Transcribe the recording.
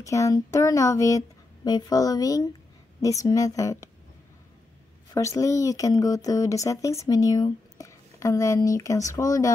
You can turn off it by following this method. Firstly, you can go to the settings menu and then you can scroll down.